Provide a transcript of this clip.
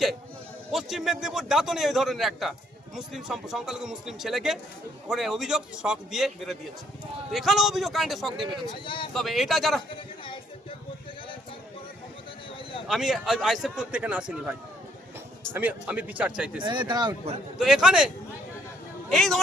পশ্চিম মেদিনীপুর দাঁতনে এই ধরনের একটা মুসলিম সংখ্যালঘু মুসলিম ছেলেকে ওখানে অভিযোগ শক দিয়ে মেরে দিয়েছে। তো এখানেও অভিযোগ কারেন্টের শক দিয়ে মেরেছে। তবে এটা যারা, আমি আইএসএফ করতে এখানে আসিনি ভাই, আমি আমি বিচার চাইতেছি। তো এখানে এই ধরনের।